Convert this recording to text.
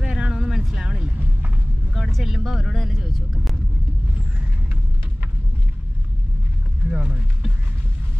പേരാണോ എന്ന് മനസ്സിലാവണില്ല. നമുക്ക് അവിടെ ചെല്ലുമ്പോൾ അവരോട് തന്നെ ചോദിച്ചു നോക്കാം. ഇതാണ്.